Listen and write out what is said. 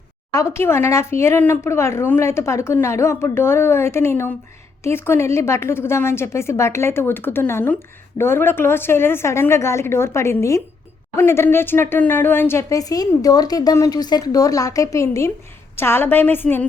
బాబుకి 1.5 ఇయర్ ఉన్నప్పుడు వాడు రూమ్లో అయితే పడుకున్నాడు. అప్పుడు డోర్ అయితే నేను తీసుకొని వెళ్ళి బట్టలు ఉతుకుదామని చెప్పేసి బట్టలు అయితే ఉతుకుతున్నాను. డోర్ కూడా క్లోజ్ చేయలేదు, సడన్గా గాలికి డోర్ పడింది. బాబు నిద్ర లేచినట్టున్నాడు అని చెప్పేసి డోర్ తీద్దామని చూసేసరికి డోర్ లాక్ అయిపోయింది. చాలా భయం వేసింది.